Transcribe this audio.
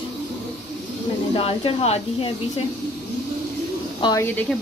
मैंने दाल चढ़ा दी है अभी से। और ये देखें।